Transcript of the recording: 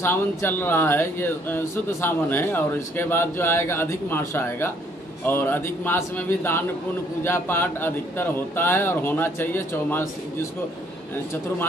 सावन चल रहा है, ये शुद्ध सावन है और इसके बाद जो आएगा अधिक मास आएगा और अधिक मास में भी दान पुण्य पूजा पाठ अधिकतर होता है और होना चाहिए। चौमास जिसको चतुर्मास।